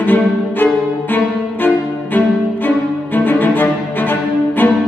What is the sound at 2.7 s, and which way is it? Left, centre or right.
Cello, left.